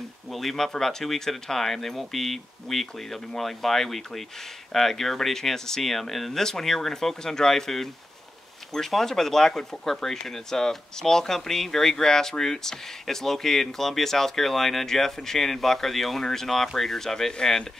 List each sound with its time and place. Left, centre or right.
0.3 s speech: centre